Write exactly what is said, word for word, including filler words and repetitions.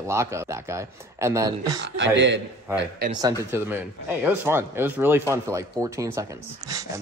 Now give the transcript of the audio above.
Lockup, that guy. And then I Hi. did, Hi. And sent it to the moon. Hey, it was fun. It was really fun for like fourteen seconds. And